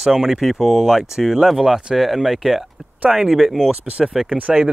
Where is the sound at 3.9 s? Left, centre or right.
Right.